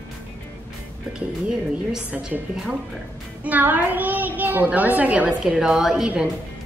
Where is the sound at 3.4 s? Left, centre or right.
Right.